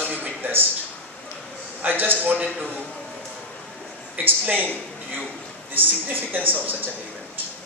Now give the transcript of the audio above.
You witnessed. I just wanted to explain to you the significance of such an event.